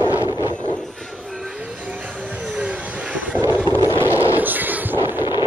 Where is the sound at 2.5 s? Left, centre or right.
Right.